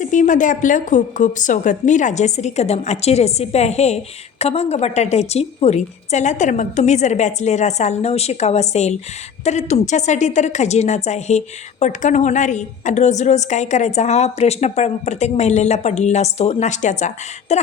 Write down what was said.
रेसिपीमध्ये आपलं खूप खूप स्वागत. मी राजश्री कदम. आजची रेसिपी आहे खमंग बटाट्याची पुरी. चला तर मग, तुम्ही जर बॅचलर असाल, नवशिकाव असेल तर तुमच्यासाठी तर खजिनाच आहे. पटकन होणारी आणि रोज रोज काय करायचा हा प्रश्न प्रत्येक महिलेला पडलेला असतो नाश्त्याचा. तर.